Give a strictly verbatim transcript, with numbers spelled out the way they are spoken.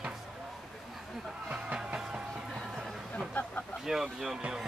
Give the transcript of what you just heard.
Bien, bien, bien.